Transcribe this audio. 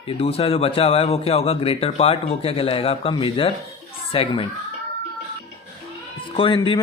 ये दूसरा जो बचा हुआ है वो क्या होगा, ग्रेटर पार्ट, वो क्या कहलाएगा आपका मेजर सेगमेंट। इसको हिंदी में।